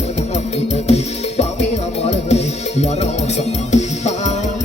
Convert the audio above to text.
ทำเอ่ยบ่มีหมอเลยอย่ารอสายฟ้า